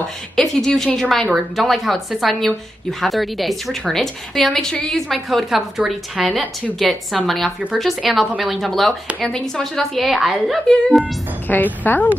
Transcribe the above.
If you do change your mind or if you don't like how it sits on you, you have 30 days to return it. So yeah, make sure you use my code CupofJordy10 to get some money off your purchase, and I'll put my link down below. And thank you so much to Dossier. I love you. Okay, found